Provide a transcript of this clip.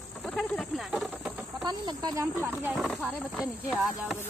पकड़ के रखना है, पता नहीं लगता जंप लग जाएगा तो सारे बच्चे नीचे आ जाओगे।